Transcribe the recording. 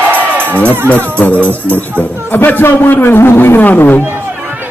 Oh, that's much better. That's much better. I bet y'all wondering who we honoring.